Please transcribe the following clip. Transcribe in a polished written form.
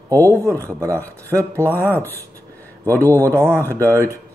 Overgebracht, verplaatst, waardoor wordt aangeduid.